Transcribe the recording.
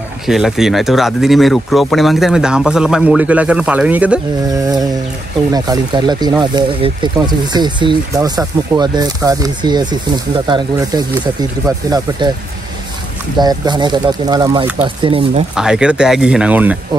කියලා තියෙනවා. ඒතකොට අද දිනේ මේ රුක් රෝපණය මං හිතන්නේ මේ දහම් පාසල් ළමයි මූලික වෙලා කරන පළවෙනි එකද? ඔව් නෑ, කලින් කරලා තියෙනවා. අද ඒත් එක්කම සුවිශේෂී දවසක් මොකෝ අද ප්‍රාදේශීය සිසු නිපුණතා තරඟ වලට ගිය සතිය ඉදිරිපත් වෙලා අපට ජයග්‍රහණය කරලා තියෙනවා ළමයි 5 දෙනෙක්ම. ආ, ඒකට තෑගි එහෙනම් ඔන්න.